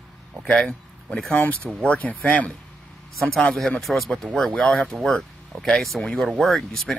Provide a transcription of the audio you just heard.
Okay? When it comes to work and family, sometimes we have no choice but to work. We all have to work. Okay? So when you go to work, you spend